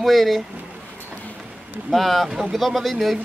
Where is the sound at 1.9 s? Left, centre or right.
Centre.